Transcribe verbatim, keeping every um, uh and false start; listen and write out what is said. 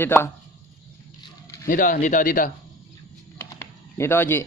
Dito. Dito, dito, dito. Dito, Oji.